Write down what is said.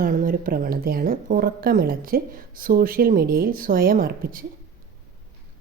കാണുന്ന ഒരു പ്രവണതയാണ് ഉറക്കമിളച്ച് സോഷ്യൽ മീഡിയയിൽ സ്വയം അർപ്പിച്ച്.